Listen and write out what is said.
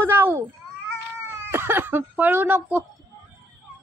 जाऊ, पळू नको.